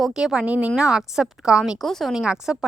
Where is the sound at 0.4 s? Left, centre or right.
Right.